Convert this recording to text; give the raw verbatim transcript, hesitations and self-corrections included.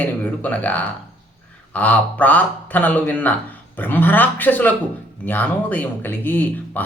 అని వేడుకొనగా ఆ ప్రార్థనలు విన్న బ్రహ్మరాక్షసులకు జ్ఞానోదయం కలిగి.